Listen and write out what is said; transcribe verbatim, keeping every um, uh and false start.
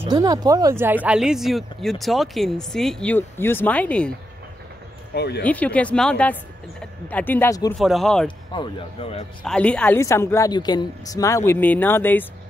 Don't apologize. At least you you talking. See, you you smiling. Oh yeah. yeah. If you can smile, Oh, that's I think that's good for the heart. Oh yeah, no, absolutely. At least, at least I'm glad you can smile with me nowadays.